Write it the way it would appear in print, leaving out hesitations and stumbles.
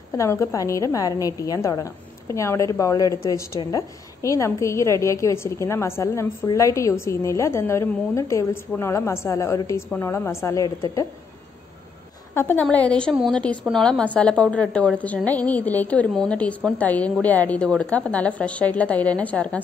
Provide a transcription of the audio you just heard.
അപ്പോൾ നമുക്ക് പനീർ മാരിനേറ്റ് ചെയ്യാൻ തുടങ്ങാം. അപ്പോൾ ഞാൻ അവിടെ ഒരു ബൗൾ എടുത്ത് വെച്ചിട്ടുണ്ട്. ഇനി നമുക്ക് ഈ റെഡിയാക്കി വെച്ചിരിക്കുന്ന മസാല നമ്മൾ ഫുള്ളായിട്ട് യൂസ് ചെയ്യുന്നില്ല. അതൊന്ന് ഒരു 3 ടേബിൾ സ്പൂണോളം മസാല, 1 ടീസ്പൂണോളം മസാല എടുത്തിട്ട് അപ്പോൾ നമ്മൾ ഏകദേശം 3 ടീസ്പൂണോളം മസാല പൗഡർ ഇട്ട് കൊടുത്തിട്ടുണ്ട്. ഇനി ഇതിലേക്ക് ഒരു 3 ടീസ്പൂൺ തൈരും കൂടി ആഡ് ചെയ്ത് കൊടുക്കുക. അപ്പോൾ നല്ല ഫ്രഷ് ആയിട്ടുള്ള തൈര് തന്നെ ചേർക്കാൻ.